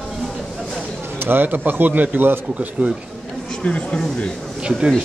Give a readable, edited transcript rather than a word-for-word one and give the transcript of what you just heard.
А эта походная пила сколько стоит? 400 рублей. 400.